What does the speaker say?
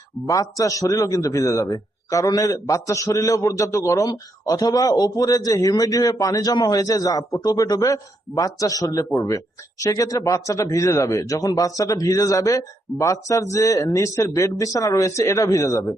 বাচ্চার শরীরও কিন্তু ভিজে যাবে। কারণ এর বাচ্চার শরীরেও পর্যাপ্ত গরম, অথবা ওপরে যে হিউমিডিটি হয়ে পানি জমা হয়েছে যা টোপে টোপে বাচ্চার শরীরে পড়বে, সেক্ষেত্রে বাচ্চাটা ভিজে যাবে। যখন বাচ্চাটা ভিজে যাবে, বাচ্চার যে নিচের বেড বিছানা রয়েছে এটা ভিজে যাবে।